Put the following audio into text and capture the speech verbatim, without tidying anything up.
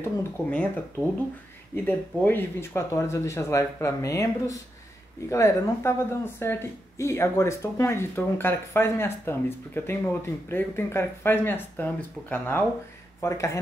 Todo mundo comenta tudo. E depois de vinte e quatro horas eu deixo as lives para membros. E galera, não tava dando certo. E agora estou com um editor, um cara que faz minhas thumbs, porque eu tenho meu outro emprego, tem um cara que faz minhas thumbs pro canal. Fora que a